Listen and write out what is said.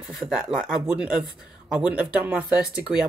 For that, like I wouldn't have done my first degree. I